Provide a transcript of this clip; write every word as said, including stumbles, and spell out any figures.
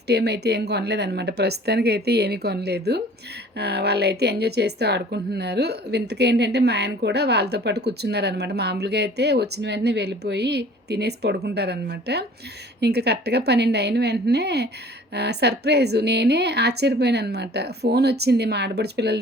ఏమైతే ఏం కొనలేదనమాట. ప్రస్తుతానికైతే ఏమీ కొనలేదు. వాళ్ళైతే ఎంజాయ్ చేస్తూ ఆడుకుంటున్నారు. వింతగా ఏంటంటే మా ఆయన కూడా వాళ్ళతో పాటు కూర్చున్నారనమాట. మామూలుగా అయితే వచ్చిన వెంటనే వెళ్ళిపోయి తినేసి పడుకుంటారనమాట. ఇంకా కరెక్ట్గా పన్నెండు అయిన వెంటనే సర్ప్రైజ్, నేనే ఆశ్చర్యపోయాను అనమాట. ఫోన్ వచ్చింది మా ఆడపడుచు పిల్లల.